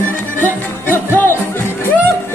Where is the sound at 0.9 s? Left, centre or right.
Left.